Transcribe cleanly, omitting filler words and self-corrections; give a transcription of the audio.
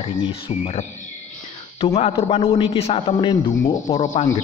Paringi sumerep. Donga atur panuwun iki satemene ndumuk para.